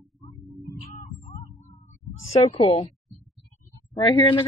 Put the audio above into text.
So cool. Right here in the